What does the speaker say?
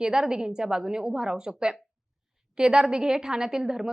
केदार दिघेंच्या बाजूने उभा राहू शकतोय. केदार दिघे हे ठाण्यातील धर्म.